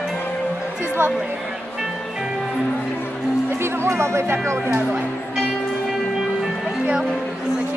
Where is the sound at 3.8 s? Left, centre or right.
Right.